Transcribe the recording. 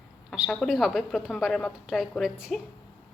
আশা করি হবে, প্রথমবারের মতো ট্রাই করেছি।